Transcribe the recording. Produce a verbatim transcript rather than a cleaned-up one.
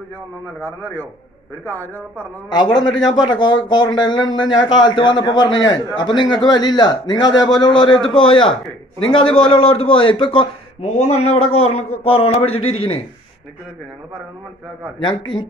വന്നൊന്നല്ല. കാരണം അറിയോ, ഒരു കാര്യം നമ്മൾ പറഞ്ഞത് അവിടെ നിന്നിട്ട് ഞാൻ പറഞ്ഞ ക്വാറന്റൈനിൽ നിന്ന് ഞാൻ കാലത്ത് വന്നപ്പോ പറഞ്ഞു ഞാൻ. അപ്പൊ നിങ്ങൾക്ക് വിലയില്ല. നിങ്ങൾ അതേപോലെയുള്ളവരടുത്ത് പോയാ, നിങ്ങൾ അതേപോലെയുള്ളവരടുത്ത് പോയാ. ഇപ്പൊ കൊ- മൂന്നെണ്ണം ഇവിടെ കൊറോണ കൊറോണ പിടിച്ചിട്ടിരിക്കണേ. നിക്ക് നിക്ക്, ഞങ്ങൾ പറയുന്നത് മനസ്സിലാക്കാതെ. ഞങ്ങൾക്ക്.